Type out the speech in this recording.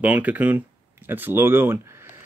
Bone Cocoon. That's the logo, and